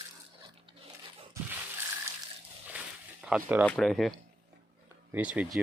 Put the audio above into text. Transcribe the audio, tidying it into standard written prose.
ખાતર આપણે છે 20 20.